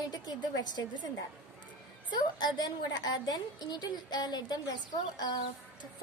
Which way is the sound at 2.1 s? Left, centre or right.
Left.